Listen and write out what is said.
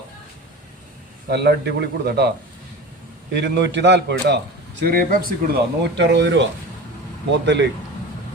നല്ല അടിപൊളി കൊടുത്താ 240 കേട്ടാ. ചെറിയ പെപ്സി കൊടുത്താ 160 രൂപ മുതല്.